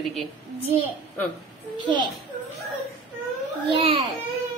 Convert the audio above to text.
J K L.